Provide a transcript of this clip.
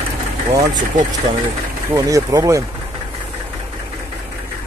Lanci su popuštani, to nije problem.